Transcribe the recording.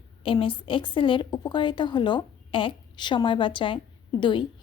MS এক্সেলের উপকারিতা হলো: ১. সময় বাঁচায়। ২.